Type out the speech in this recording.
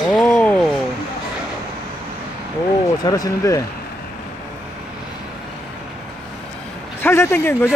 오, 잘하시는데. 살살 당기는 거죠?